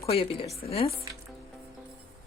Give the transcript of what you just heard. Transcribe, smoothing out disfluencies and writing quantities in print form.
Koyabilirsiniz.